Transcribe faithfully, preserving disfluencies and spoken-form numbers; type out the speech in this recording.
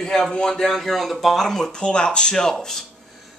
You have one down here on the bottom with pull-out shelves.